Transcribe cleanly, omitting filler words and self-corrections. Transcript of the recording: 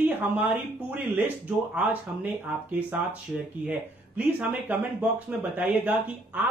हमारी पूरी लिस्ट जो आज हमने आपके साथ शेयर की है। प्लीज हमें कमेंट बॉक्स में बताइएगा कि आप।